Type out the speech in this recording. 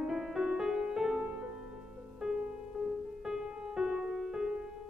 (no speech)